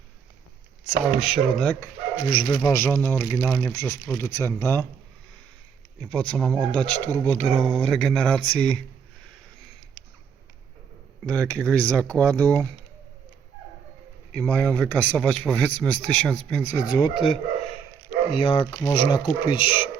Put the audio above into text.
Cały środek już wyważony oryginalnie przez producenta. I po co mam oddać turbo do regeneracji do jakiegoś zakładu i mają wykasować powiedzmy z 1500 zł, jak można kupić.